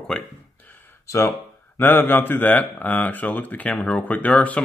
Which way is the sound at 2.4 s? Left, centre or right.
Left.